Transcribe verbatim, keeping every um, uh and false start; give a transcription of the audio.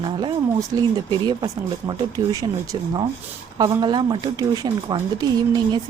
Mostly இந்த பெரிய பசங்களுக்கு மட்டும் டியூஷன் வச்சுருந்தோம். அவங்கெல்லாம் மட்டும் டியூஷனுக்கு வந்துட்டு ஈவினிங்கே.